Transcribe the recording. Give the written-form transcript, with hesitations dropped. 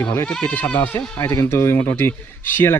ভালো, এটা পেটে সাদা আছে, আর এটা কিন্তু মোটামুটি শিয়াল।